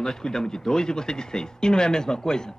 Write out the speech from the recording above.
Nós cuidamos de dois e você de seis. E não é a mesma coisa?